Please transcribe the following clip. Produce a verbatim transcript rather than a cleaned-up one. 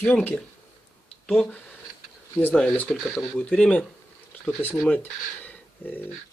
Съемки, то не знаю, насколько там будет время что-то снимать.